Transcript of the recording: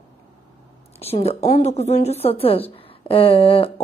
Şimdi 19. satır.